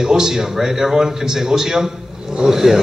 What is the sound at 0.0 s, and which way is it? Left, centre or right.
A man's voice, right.